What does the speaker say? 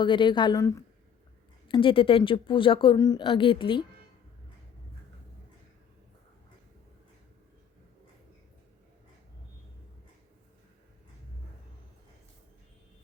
वगैरे घालून जिथे त्यांची पूजा करून घेतली.